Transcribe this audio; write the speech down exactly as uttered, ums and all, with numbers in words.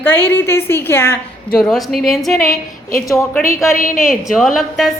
કઈ રીતે શીખ્યા? જો રોશનીબેન છે ને, એ ચોકડી કરીને જ લખતા.